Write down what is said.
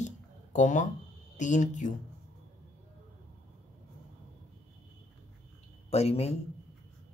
3q परिमेय।